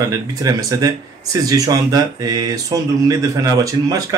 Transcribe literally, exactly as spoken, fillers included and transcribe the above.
Bitiremese de sizce şu anda e, son durumu nedir Fenerbahçe'nin? Maç